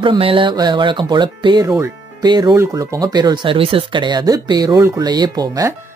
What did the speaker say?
அப்புறம் மேலே வழக்கம் போல பேரோல்குள்ள போங்க. பேரோல் சர்வீசஸ் கிடையாது, பேரோல்குள்ளேயே போங்க.